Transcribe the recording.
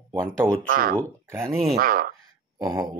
వంట వచ్చు కానీ. ఓహో,